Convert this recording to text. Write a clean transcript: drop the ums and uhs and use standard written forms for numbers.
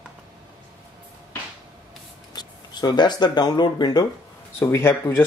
So that's the download window. So we have to just